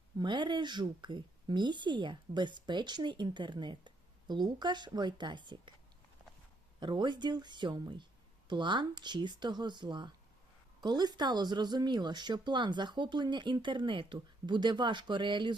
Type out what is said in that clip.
Мережуки. Місія «Безпечний інтернет». Лукаш Войтасік. Розділ 7. План чистого зла. Коли стало зрозуміло, що план захоплення інтернету буде важко реалізувати,